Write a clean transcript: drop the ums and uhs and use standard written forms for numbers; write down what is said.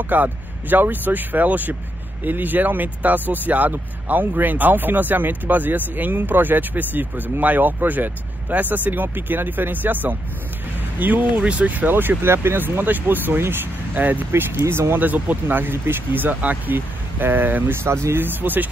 Alocado. Já o Research Fellowship, ele geralmente está associado a um grant, a um financiamento que baseia-se em um projeto específico, por exemplo, um maior projeto. Então essa seria uma pequena diferenciação. E o Research Fellowship é apenas uma das posições de pesquisa, uma das oportunidades de pesquisa aqui nos Estados Unidos. E se vocês